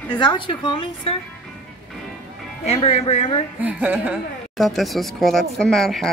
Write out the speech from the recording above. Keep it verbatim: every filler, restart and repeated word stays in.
Is that what you call me, sir? Amber, Amber, Amber? Thought this was cool. That's the Mad Hatter.